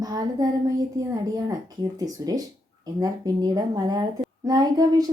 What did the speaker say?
ബാലതാരമായി എത്തിയ നടിയാണ് കീർത്തി സുരേഷ്. എന്നാൽ പിന്നീട് മലയാളത്തിൽ നായികാവേഷ.